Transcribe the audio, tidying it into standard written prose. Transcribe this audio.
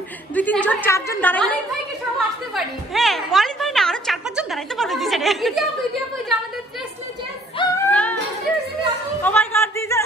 দুই তিনজন চারজন দাঁড়াই। ওয়ালিদ ভাইকে সহ আসতে পারি। হ্যাঁ, ওয়ালিদ ভাই না, আরো চার পাঁচজন দাঁড়াইতে পারবে দুই সাইডে। ইতি আপু, যে আমাদের। Oh my God, these are